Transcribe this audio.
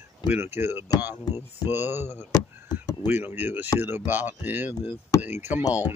We don't care about no fuck. We don't give a shit about anything. Come on.